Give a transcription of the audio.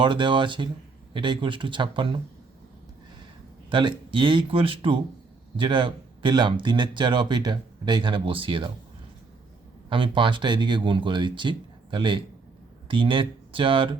গড় দেওয়া ছিল, এটা ইকুয়ালস টু 56। তাহলে এ ইকুয়ালস টু যেটা পেলাম 3-4 অফ এটা, এটা এখানে বসিয়ে দাও। আমি 5টা এদিকে গুণ করে দিচ্ছি, তাহলে 3-4।